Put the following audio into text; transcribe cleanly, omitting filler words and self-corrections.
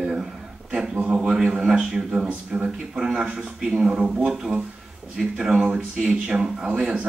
Тепло говорили наші відомі співаки про нашу спільну роботу з Віктором Олексійовичем, але